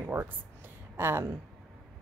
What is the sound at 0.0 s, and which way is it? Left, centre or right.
Speech, right.